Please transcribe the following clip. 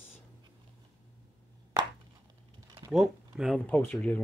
Well, now the poster did.